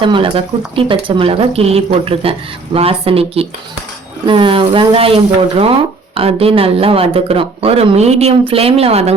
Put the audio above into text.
மிளகா, குட்டி பச்சை மிளகா கிள்ளி போட்டிருக்கேன் வாசனைக்கு. வெங்காயம் போடுறோம். அதே நல்லா வதக்குறோம். ஒரு மீடியம் ஃப்ளேமில்.